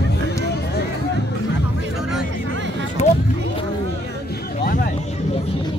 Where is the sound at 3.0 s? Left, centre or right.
Left.